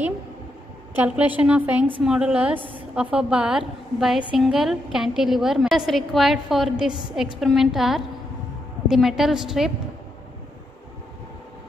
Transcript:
Calculation of Young's modulus of a bar by single cantilever. Metals required for this experiment are the metal strip.